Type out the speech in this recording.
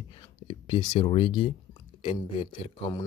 PSL League and the Telecom.